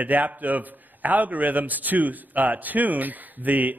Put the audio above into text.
Adaptive algorithms to tune the